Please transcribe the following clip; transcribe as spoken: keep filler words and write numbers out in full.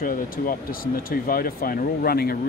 The two Optus and the two Vodafone are all running a